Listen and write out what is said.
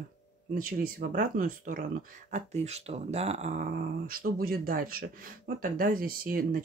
начались в обратную сторону, а ты что, да, а что будет дальше? Вот тогда здесь и